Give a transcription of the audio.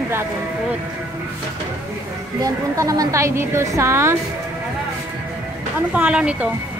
Dragon fruit. Then punta naman tayo dito sa, anong pangalan nito?